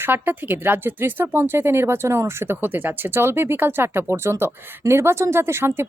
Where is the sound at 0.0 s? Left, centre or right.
Right.